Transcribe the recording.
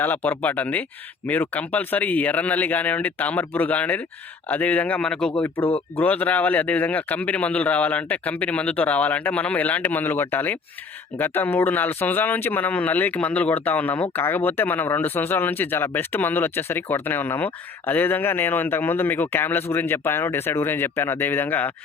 చాలా పొరపాటు అండి. మీరు కంపల్సరీ ఈ ఎర్రనల్లి కానివ్వండి, తామరపురుగు కానివ్వండి, అదేవిధంగా మనకు ఇప్పుడు గ్రోత్ రావాలి, అదేవిధంగా కంపెనీ మందులు రావాలంటే, కంపెనీ మందుతో రావాలంటే మనం ఎలాంటి మందులు కొట్టాలి? గత 3-4 సంవత్సరాల నుంచి మనం నల్లికి మందులు కొడతా ఉన్నాము. కాకపోతే మనం 2 సంవత్సరాల నుంచి చాలా బెస్ట్ మందులు వచ్చేసరికి కొడుతూనే ఉన్నాము. అదేవిధంగా నేను ఇంతకుముందు మీకు క్యామ్లెస్ గురించి చెప్పాను, డిసైడ్ గురించి చెప్పాను. అదేవిధంగా.